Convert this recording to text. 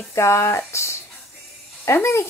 Got, I don't think they